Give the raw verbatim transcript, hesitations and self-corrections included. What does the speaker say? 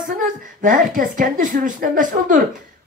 Ve herkes kendi sürüsüne mesuldur.